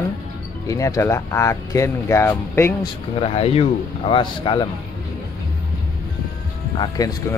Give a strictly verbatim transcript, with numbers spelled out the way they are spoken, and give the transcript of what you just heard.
Ini adalah agen Gamping Sugeng Rahayu. Awas kalem. Agen Sugeng.